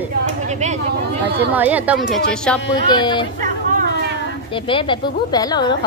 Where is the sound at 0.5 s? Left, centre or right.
Centre.